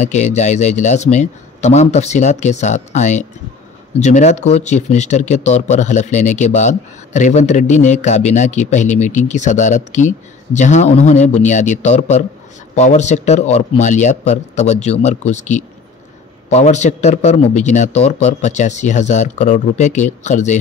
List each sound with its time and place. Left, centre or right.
0.0 s speech: left